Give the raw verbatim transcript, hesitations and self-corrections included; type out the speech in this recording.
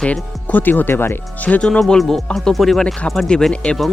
ক্ষতি হতে পারে। সেজন্য বলবো অল্প পরিমাণে খাবার দিবেন এবং।